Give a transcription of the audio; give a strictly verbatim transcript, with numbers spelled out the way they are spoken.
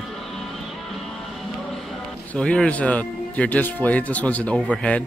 So here's uh, your display. This one's an overhead.